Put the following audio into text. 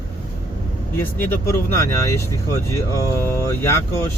Jest nie do porównania, jeśli chodzi o jakość.